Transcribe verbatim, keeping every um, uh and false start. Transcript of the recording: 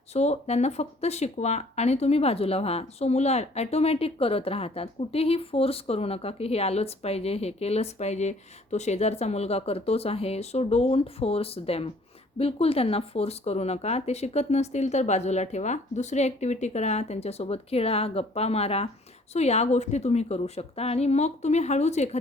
So त्यांना फक्त शिकवा आणि तुम्ही बाजूला व्हा. सो मुलं ॲटोमॅटिक करत राहतात. कुठेही फोर्स करू नका की हे आलंच पाहिजे, हे केलंच पाहिजे, तो शेजारचा मुलगा करतोच आहे. So don't force them. बिलकुल त्यांना फोर्स करू नका. ते शिकत नसतील तर बाजूला ठेवा, दुसरी ॲक्टिव्हिटी करा, त्यांच्यासोबत खेळा, गप्पा मारा. सो या गोष्टी तुम्ही करू शकता आणि मग तुम्ही हळूच एखादी.